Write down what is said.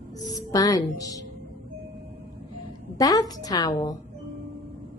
Sponge. Bath towel.